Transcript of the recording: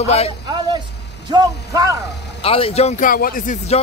Alex John Carr. Alex John Carr, what is this?